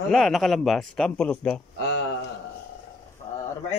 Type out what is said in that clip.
لا، nakalambas. Kam pulos da? 40.